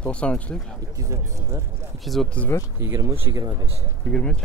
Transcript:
93lik. 231. 231. 23 25. 23.